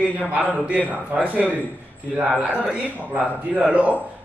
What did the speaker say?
Anh em bán lần đầu tiên ở flash sale thì là lãi rất là ít hoặc là thậm chí là lỗ.